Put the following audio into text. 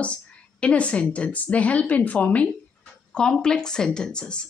In a sentence. They help in forming complex sentences.